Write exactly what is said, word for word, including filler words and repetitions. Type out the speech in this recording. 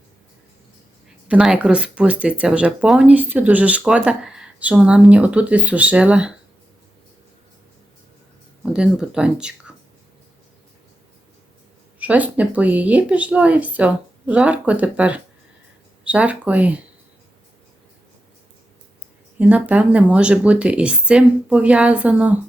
Вона як розпуститься вже повністю, дуже шкода, що вона мені отут відсушила один бутончик. Щось не по її пішло і все. Жарко тепер. Жарко і, і напевне, може бути і з цим пов'язано.